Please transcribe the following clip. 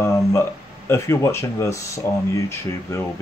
If you're watching this on YouTube, there will